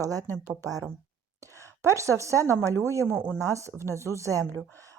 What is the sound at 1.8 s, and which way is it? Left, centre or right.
Speech, right.